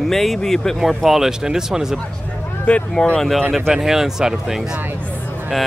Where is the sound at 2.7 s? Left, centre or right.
Centre.